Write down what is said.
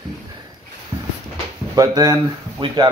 But then we've got